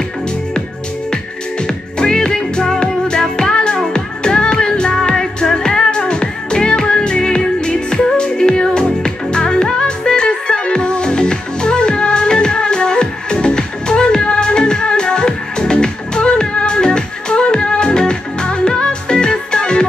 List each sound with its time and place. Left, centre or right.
1.1 s music: left